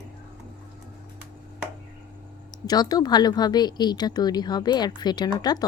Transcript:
যত ভালোভাবে এইটা তৈরি হবে আর ফেটানোটা।